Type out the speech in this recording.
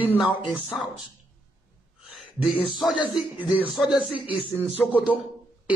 Now in South. The insurgency is in Sokoto.